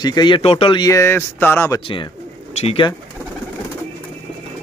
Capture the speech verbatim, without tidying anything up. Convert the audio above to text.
ठीक है, ये टोटल ये सतारह बच्चे हैं, ठीक है।